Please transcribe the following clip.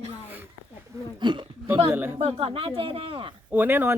ต้นเดือนแล้วครับ เบิกก่อนหน้าเจ้แน่ โอ้แน่นอน